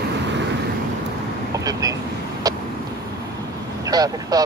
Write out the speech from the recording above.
15. Traffic stop.